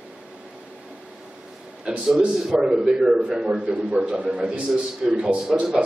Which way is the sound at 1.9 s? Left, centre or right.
Centre.